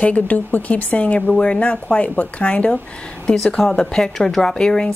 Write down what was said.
Bottega dupe we keep seeing everywhere. Not quite, but kind of. These are called the Petra Drop Earrings.